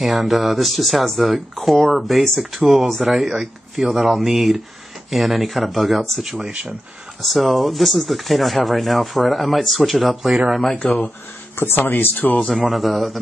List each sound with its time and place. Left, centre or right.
0.0 s speech: centre
6.2 s speech: centre
7.2 s speech: centre
10.8 s speech: left
11.5 s speech: left
12.4 s speech: centre